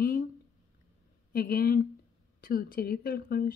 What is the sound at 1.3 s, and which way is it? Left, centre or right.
A woman's voice, left.